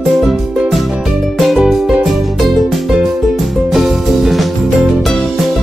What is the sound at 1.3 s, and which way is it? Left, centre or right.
Music, centre.